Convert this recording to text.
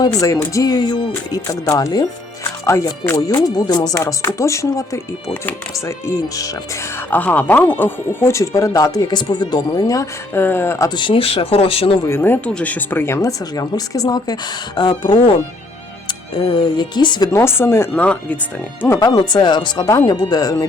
Взаємодією і так далі. А якою, будемо зараз уточнювати, і потім все інше. Ага, вам хочуть передати якесь повідомлення, а точніше, хороші новини, тут же щось приємне, це ж янгольські знаки, про якісь відносини на відстані. Ну, напевно, це розкладання буде.